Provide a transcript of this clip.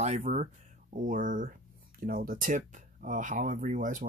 Driver, or you know, the tip, however you guys want.